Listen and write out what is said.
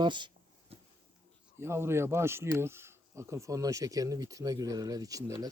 Yavruya başlıyor. Bakın fondan şekerini bitirmek üzereler, içindeler.